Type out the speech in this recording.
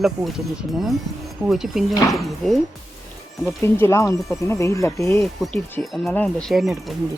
பூ வச்சுருந்துச்சுன்னு பூ வச்சு பிஞ்சும் வச்சுருந்தது. அந்த பிஞ்செல்லாம் வந்து பார்த்திங்கன்னா வெயிலில் அப்படியே கொட்டிடுச்சு. அதனால் அந்த ஷேட் நெட் போட.